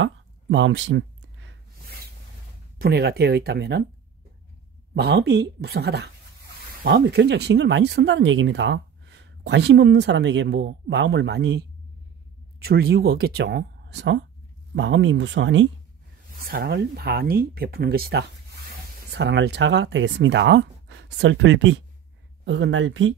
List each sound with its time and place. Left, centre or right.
0.0 s a sound: right
2.8 s speech: right
4.9 s speech: right
12.6 s speech: right